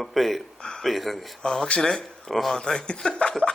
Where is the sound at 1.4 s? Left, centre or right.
Centre.